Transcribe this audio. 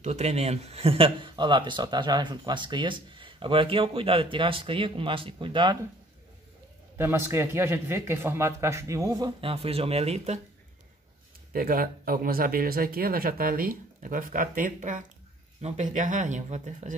Tô tremendo. Olha lá, pessoal, tá já junto com as crias. Agora aqui é o cuidado, tirar as crias com massa de cuidado. Tem umas crias aqui, a gente vê que é formato cacho de uva, é uma frisomelita. Pegar algumas abelhas aqui, ela já tá ali. Agora ficar atento para não perder a rainha. Vou até fazer.